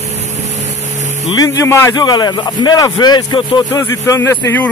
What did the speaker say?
Lindo demais, viu, galera? A primeira vez que eu tô transitando nesse rio.